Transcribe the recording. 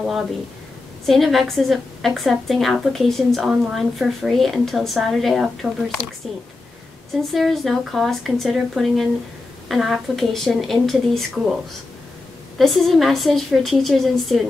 Lobby. St. FX is accepting applications online for free until Saturday, October 16th. Since there is no cost, consider putting in an application into these schools. This is a message for teachers and students.